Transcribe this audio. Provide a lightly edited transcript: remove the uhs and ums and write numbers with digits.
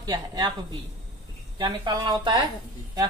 क्या है? FB। क्या निकालना होता है?